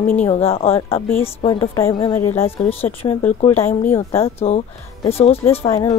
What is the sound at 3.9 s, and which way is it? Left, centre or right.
Speech, centre.